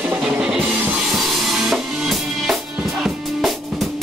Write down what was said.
(no speech)